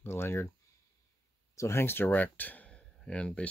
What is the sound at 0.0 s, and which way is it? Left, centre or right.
Speech, left.